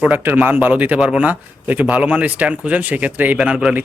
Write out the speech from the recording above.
প্রোডাক্টের মান ভালো দিতে পারবো না। তো একটু ভালো মানের স্ট্যান্ড খুঁজেন, সেক্ষেত্রে এই ব্যানারগুলো নিতে।